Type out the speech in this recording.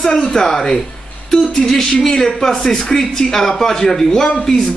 Salutare tutti i 10.000 e passa iscritti alla pagina di One Piece.